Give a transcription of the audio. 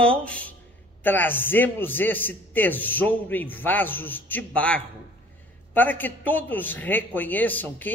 Irmãos, trazemos esse tesouro em vasos de barro, para que todos reconheçam que